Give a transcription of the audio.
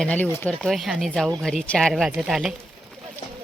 Finally उतरतोय आणि जाऊ घरी. 4 वाजत आले.